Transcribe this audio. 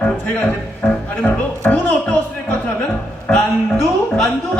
저희가 이제 다른 말로 uno, dos, tres, cuatro 하면 만두, 만두.